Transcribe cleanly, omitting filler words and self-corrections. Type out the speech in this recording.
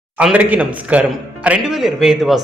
అందరికీ నమస్కారం. 2025వ.